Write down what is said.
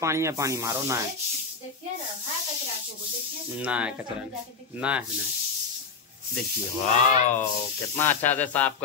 पानी में पानी मारो ना। देखिए ना, है कचरा को देखिए। ना कचरा ना है ना। देखिए वाह कितना अच्छा से साफ।